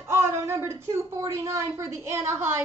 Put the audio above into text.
Auto number 249 for the Anaheim.